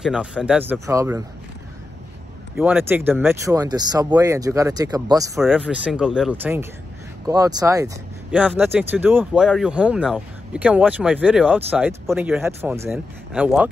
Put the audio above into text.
Enough, and that's the problem. You want to take the metro and the subway, and you got to take a bus for every single little thing. Go outside. You have nothing to do. Why are you home now? You can watch my video outside, putting your headphones in and walk.